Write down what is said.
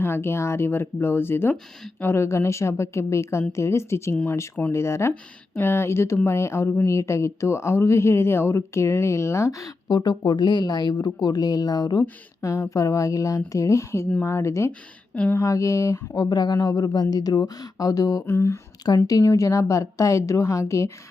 ಹಾಗೆ ಆರಿ work blouse ಇದು ಅವರು ಗಣೇಶ ಹಬ್ಬಕ್ಕೆ ಬೇಕಂತೇಳಿ ಸ್ಟಿಚಿಂಗ್ ಮಾಡಿಸ್ಕೊಂಡಿದ್ದಾರೆ. ಇದು ತುಂಬಾ ಅವ್ರಿಗೂ ನೀಟಾಗಿತ್ತು. ಅವ್ರಿಗೂ ಹೇಳಿದೆ, ಅವರು ಕೇಳಲೇ ಇಲ್ಲ, ಫೋಟೋ ಕೊಡಲೇ ಇಲ್ಲ, ಇಬ್ಬರು ಕೊಡಲೇ ಇಲ್ಲ ಅವರು. ಪರವಾಗಿಲ್ಲ ಅಂಥೇಳಿ ಇದು ಮಾಡಿದೆ. ಹಾಗೆ ಒಬ್ರಾಗನ ಒಬ್ಬರು ಬಂದಿದ್ದರು. ಅದು ಕಂಟಿನ್ಯೂ ಜನ ಬರ್ತಾಯಿದ್ದರು ಹಾಗೆ.